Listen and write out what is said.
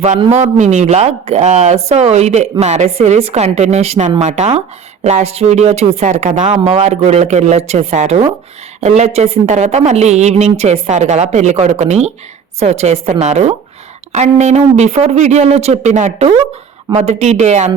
One more mini vlog. So ఇదే marriage series continuation అనమాట. Last video చూసారు కదా, అమ్మవారి గుళ్ళకి వెళ్ళొచ్చేసారు. వెళ్ళొచ్చేసిన తర్వాత మళ్ళీ ఈవినింగ్ చేస్తారు కదా పెళ్లి కొడుకుని, సో చేస్తున్నారు. అండ్ నేను బిఫోర్ వీడియోలో చెప్పినట్టు మొదటి డే.